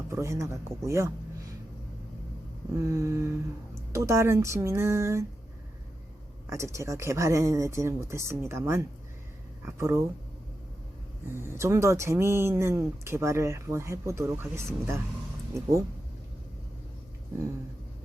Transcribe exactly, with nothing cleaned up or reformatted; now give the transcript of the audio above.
앞으로 해나갈 거고요. 음, 또 다른 취미는 아직 제가 개발해내지는 못했습니다만 앞으로 음, 좀 더 재미있는 개발을 한번 해보도록 하겠습니다. 그리고 음,